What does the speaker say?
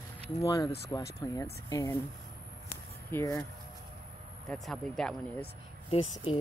One of the squash plants, and here, that's how big that one is. This